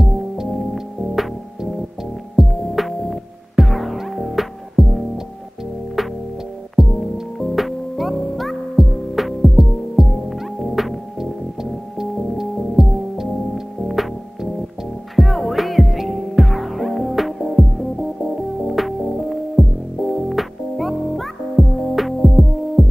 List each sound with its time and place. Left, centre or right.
0.0 s music: centre